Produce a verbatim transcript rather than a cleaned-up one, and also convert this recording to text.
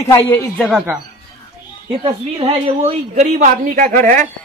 दिखाइए इस जगह का ये तस्वीर है, ये वही गरीब आदमी का घर है।